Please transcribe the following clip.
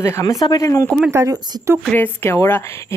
Déjame saber en un comentario si tú crees que ahora